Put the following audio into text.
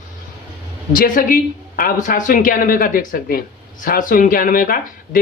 जैसा कि आप 791 का देख सकते हैं, 791 का।